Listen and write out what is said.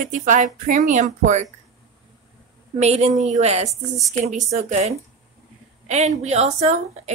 55 premium pork made in the U.S. This is going to be so good. And we also